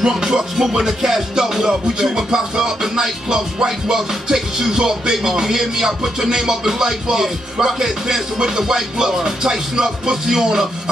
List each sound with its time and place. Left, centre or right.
0.1 s music: centre